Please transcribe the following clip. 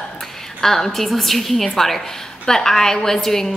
Diesel's drinking his water. But I was doing